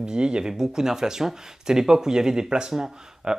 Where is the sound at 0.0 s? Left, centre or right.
Right.